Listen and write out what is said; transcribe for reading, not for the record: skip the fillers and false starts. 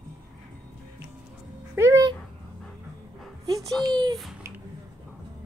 Riri. Say cheese.